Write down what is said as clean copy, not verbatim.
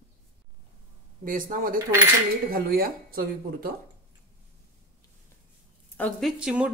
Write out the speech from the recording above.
बेसनामध्ये थोडंसं मीठ घालूया चवीपुरतं. अगदी चिमूट.